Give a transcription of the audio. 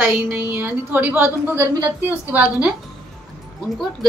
ही नहीं है, यानी थोड़ी बहुत उनको गर्मी लगती है, उसके बाद उनको।